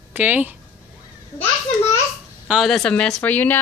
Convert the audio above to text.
Okay? That's a mess. Oh, that's a mess for you now.